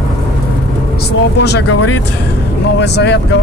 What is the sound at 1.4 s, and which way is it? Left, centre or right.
Speech, left.